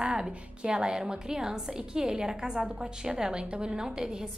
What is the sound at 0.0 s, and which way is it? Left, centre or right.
A woman's voice, right.